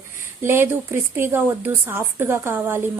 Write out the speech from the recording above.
లేదు క్రిస్పీగా వద్దు, సాఫ్ట్గా కావాలి.